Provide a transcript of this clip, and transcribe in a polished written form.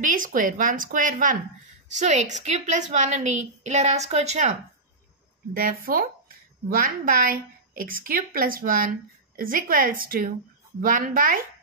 B square, 1 square 1. So x cube plus 1 అని ఇలా రాసుకోవచ్చా? Therefore 1 by x cube plus 1 is equals to 1 by